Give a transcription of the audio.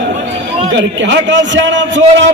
घर क्या का स्याणा छोरा।